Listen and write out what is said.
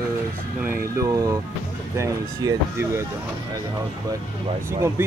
You know, little things she had to do at the house, but she gonna be.